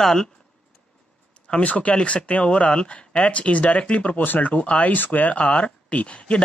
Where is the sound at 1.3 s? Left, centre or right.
Left.